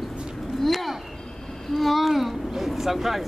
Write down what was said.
No. Stop crying.